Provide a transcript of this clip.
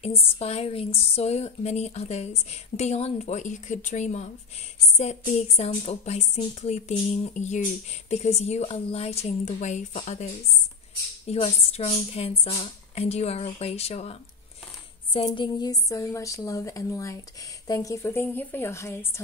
Inspiring so many others beyond what you could dream of. Set the example by simply being you, because you are lighting the way for others. You are strong, Cancer, and you are a wayshower. Sending you so much love and light. Thank you for being here for your highest time.